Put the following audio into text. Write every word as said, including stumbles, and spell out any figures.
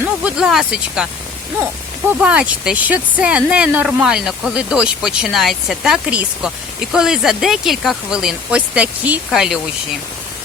Ну, будь ласочка, ну, побачте, що це ненормально, коли дощ починається так різко і коли за декілька хвилин ось такі калюжі.